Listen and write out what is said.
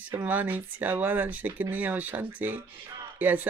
Shamani, Tiawana, Shikanio, Shanti. Yes.